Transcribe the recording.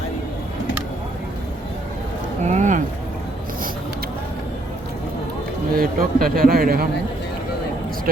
এই টকটা সেরা, এটা খামু।